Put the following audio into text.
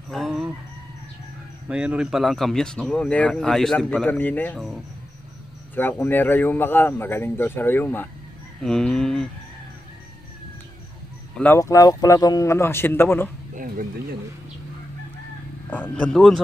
Oh. May ano rin pala ang kamyas, no? Oo, meron din palang Ayos din pala. Vitamina yan. Oo. Saka kung may rayuma ka, magaling daw sa rayuma. Malawak-lawak pala tong ano, hacienda mo, no? Eh, ang ganda niyan, eh. Hanggang doon sa